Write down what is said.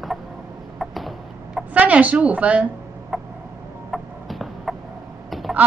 3点15分。啊。